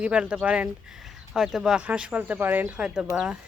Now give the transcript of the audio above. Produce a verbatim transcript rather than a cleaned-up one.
পালতে পারেন, হয়তো বা হাঁস পালতে পারেন, হয়তো বা।